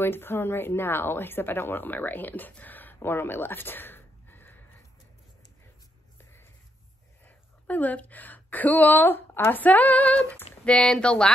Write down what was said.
Going to put on right now, except I don't want it on my right hand. I want it on my left. My left. Cool. Awesome. Then the last